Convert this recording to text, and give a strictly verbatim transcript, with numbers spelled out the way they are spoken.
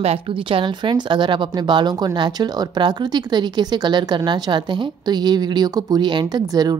Back to the channel friends. अगर आप अपने बालों को नेचुरल और प्राकृतिक तरीके से कलर करना चाहते हैं तो ये वीडियो को पूरी एंड तक ज़रूर।